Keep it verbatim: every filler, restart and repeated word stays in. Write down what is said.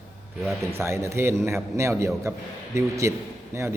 ถือว่าเป็นสาย entertain นะครับ แนวเดียวกับดิวจิตแนว